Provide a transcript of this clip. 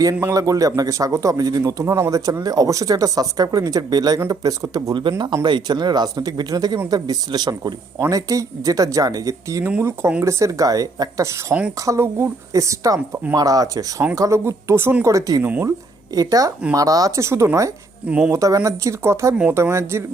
BN Bangla গোল্ডে আপনাকে স্বাগত। আপনি যদি নতুন হন আমাদের চ্যানেলে, অবশ্যই চ্যানেলটা সাবস্ক্রাইব করে নিচের বেল আইকনটা প্রেস করতে ভুলবেন না। আমরা এই চ্যানেলে রাজনৈতিক ভিডিও থাকি এবং তার বিশ্লেষণ করি। অনেকেই যেটা জানে যে তৃণমূল কংগ্রেসের গায়ে একটা সংখ্যালঘুর স্টাম্প মারা আছে, সংখ্যালঘু তোষণ করে তৃণমূল, এটা মারা আছে শুধু নয়, মমতা ব্যানার্জির কথায়, মমতা ব্যানার্জির।